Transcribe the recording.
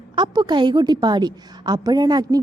അപ്പു കൈകൊട്ടി പാടി. അപ്പോഴാണ് അഗ്നി.